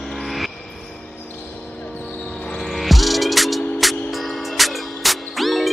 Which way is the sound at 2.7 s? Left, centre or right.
Centre.